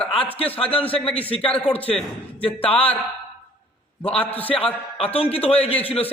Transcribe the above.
আজকে শাহজাহান শেখ নাকি স্বীকার করছে যে সে আতঙ্কিত হয়ে গিয়েছিল।